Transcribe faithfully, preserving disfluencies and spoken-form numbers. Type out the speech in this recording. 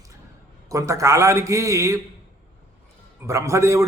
కొంతకాలానికి బ్రహ్మదేవుడి.